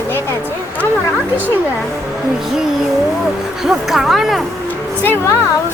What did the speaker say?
Late ஆச்சு. ஆமா, ராகேஷ் எங்க? ஐயோ, அவன் காணோம். சரி வா, அவன்.